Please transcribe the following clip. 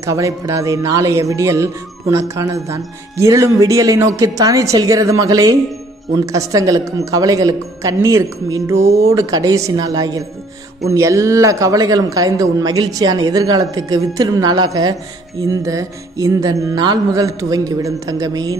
கவலைப்படாதே, நாளைய விடியல் உனக்கானதுதான். இருளும் விடியலை நோக்கித்தானே செல்கிறது மகளே. உன் கஷ்டங்களுக்கும் கவலைகளுக்கும் கண்ணீருக்கும் இன்றோடு கடைசி நாள் ஆகிறது. உன் எல்லா கவலைகளும் கலைந்து உன் மகிழ்ச்சியான எதிர்காலத்துக்கு வித்திடும் நாளாக இந்த நாள் முதல் துவங்கிவிடும் தங்கமே.